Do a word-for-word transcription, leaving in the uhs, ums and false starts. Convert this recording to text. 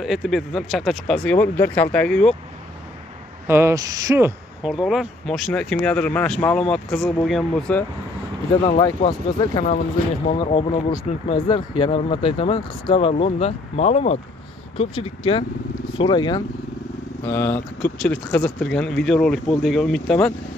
Eti betidan chaqa chuqasiga bor, udar kaltagi yo'q. Shu o'rtoqlar, mashina kimgadir mana shu ma'lumot qiziq bo'lgan bo'lsa, bittadan layk bosib qo'yasizlar, kanalimizga mehmonlar obuna bo'lishni unutmaysizlar. Yana bir marta aytaman, qisqa va lo'nda ma'lumot ko'pchilikka so'ragan, ko'pchilikni qiziqtirgan videorolik bo'ldi degan umiddaman.